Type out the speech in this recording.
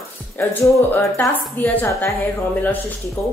जो टास्क दिया जाता है रोमिल और सृष्टि को।